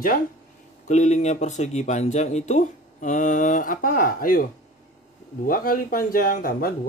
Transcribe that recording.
Kelilingnya persegi panjang itu apa? Ayo. 2 kali panjang tambah 2.